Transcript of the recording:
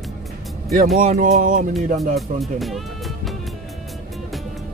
Yeah, more know what I need on that front end, yo.